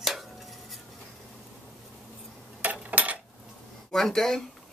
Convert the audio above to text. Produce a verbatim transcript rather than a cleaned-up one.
One time.